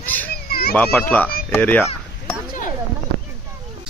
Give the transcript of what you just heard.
Bapatla area.